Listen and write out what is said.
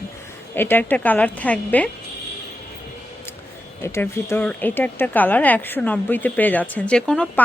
এটা একটা কালার থাকবে, এটার ভিতর এটা একটা কালার, 190-তে পেয়ে যাচ্ছেন। যে কোনো।